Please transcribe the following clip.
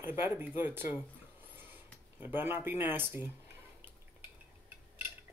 It better be good too. It better not be nasty.